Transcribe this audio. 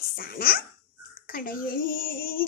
ആണ്. കണ്ടോ?